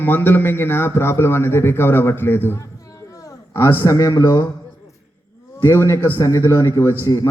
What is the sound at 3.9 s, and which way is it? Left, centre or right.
Speech, left.